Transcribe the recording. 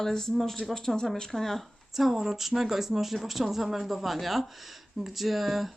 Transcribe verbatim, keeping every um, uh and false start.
Ale z możliwością zamieszkania całorocznego i z możliwością zameldowania, gdzie